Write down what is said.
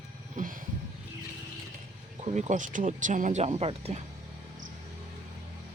খুবই কষ্ট হচ্ছে আমার জাম পাড়তে।